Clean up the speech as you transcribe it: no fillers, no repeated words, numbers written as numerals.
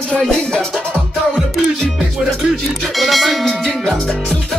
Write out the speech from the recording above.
Try ying that. Up down with a bougie bitch with a Gucci drip when I see me ying that.